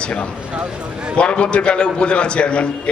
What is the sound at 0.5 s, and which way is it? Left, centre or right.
Speech, right.